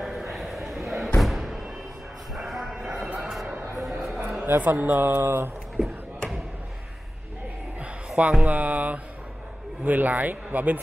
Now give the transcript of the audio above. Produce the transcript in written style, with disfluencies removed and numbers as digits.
Đây phần khoang người lái và bên.